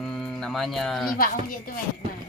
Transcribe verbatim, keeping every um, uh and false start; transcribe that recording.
Namanya Liwa oh gitu.